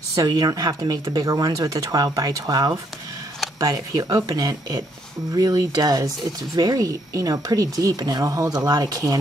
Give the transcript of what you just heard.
So you don't have to make the bigger ones with the 12 by 12. But if you open it, it really does. It's very, you know, pretty deep, and it'll hold a lot of candy.